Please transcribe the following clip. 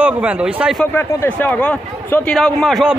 Governador, isso aí foi o que aconteceu agora. Só tirar o Major.